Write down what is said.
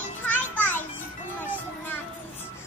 Hi guys.